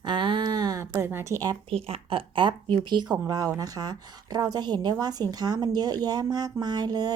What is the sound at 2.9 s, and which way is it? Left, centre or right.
Speech, right.